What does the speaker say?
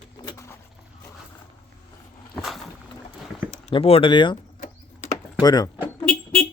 ഞാൻ പോട്ടെ ലിയോ, പോരോ?